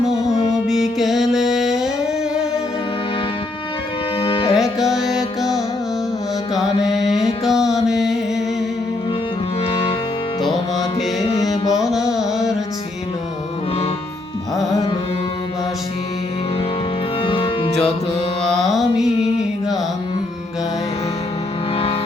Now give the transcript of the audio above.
বিকেলে একা একা কানে কানে তোমাকে বলার ছিল ভালোবাসি। যত আমি গান গাই।